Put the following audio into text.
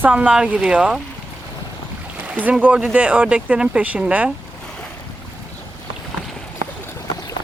İnsanlar giriyor. Bizim Goldie de ördeklerin peşinde.